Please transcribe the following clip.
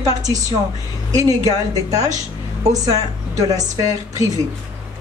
Répartition inégale des tâches au sein de la sphère privée.